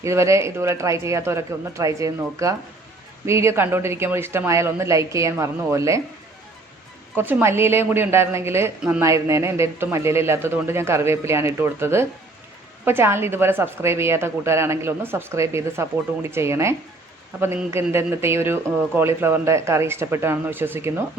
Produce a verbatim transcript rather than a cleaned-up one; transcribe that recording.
ഇതുവരെ ഇതുപോലെ ട്രൈ ചെയ്യാത്തവരൊക്കെ ഒന്ന് ട്രൈ ചെയ്ത് നോക്കുക. വീഡിയോ കണ്ടുകൊണ്ടിരിക്കുമ്പോൾ ഇഷ്ടമായാൽ ഒന്ന് ലൈക്ക് ചെയ്യാൻ മറന്നു പോകല്ലേ. കുറച്ച് മല്ലിയിലയും കൂടി ഉണ്ടായിരുന്നെങ്കിൽ നന്നായിരുന്നേനെ. എന്റെ അടുത്ത് മല്ലിയില ഇല്ലാത്തത് കൊണ്ട് ഞാൻ കറിവേപ്പിലയാണ് ഇട്ട് കൊടുത്തത്. അപ്പോൾ ചാനൽ ഇതുപോലെ സബ്സ്ക്രൈബ് ചെയ്യാത്ത കൂട്ടുകാരാണെങ്കിൽ ഒന്ന് സബ്സ്ക്രൈബ് ചെയ്ത് സപ്പോർട്ടും കൂടി ചെയ്യണേ. അപ്പോൾ നിങ്ങൾക്ക് എന്റെ ഇന്നത്തെ ഈ ഒരു കോളിഫ്ലവറിന്റെ കറി ഇഷ്ടപ്പെട്ടാണെന്ന് വിശ്വസിക്കുന്നു.